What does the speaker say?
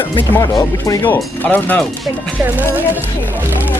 Make your mind up. Which one you got? I don't know. Thank you so much.